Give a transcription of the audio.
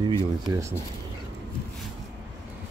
Не видел, интересно.